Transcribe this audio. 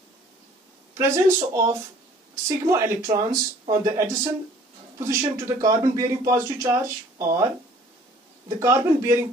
Presence of sigma electrons on the adjacent position to the carbon bearing positive charge or the carbon bearing